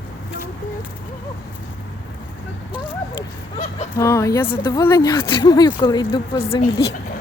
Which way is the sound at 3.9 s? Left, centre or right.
Centre.